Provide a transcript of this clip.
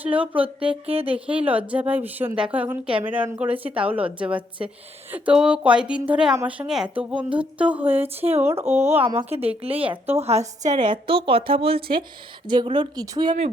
আসলেও প্রত্যেককে দেখেই লজ্জা পায় ভীষণ। দেখো এখন ক্যামেরা অন করেছি তাও লজ্জা পাচ্ছে। তো কয়দিন ধরে আমার সঙ্গে এত বন্ধুত্ব হয়েছে ওর, ও আমাকে দেখলেই এত হাসছে আর এত কথা বলছে যেগুলোর কিছুই আমি।